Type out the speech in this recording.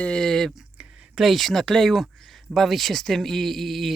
Kleić na kleju, bawić się z tym i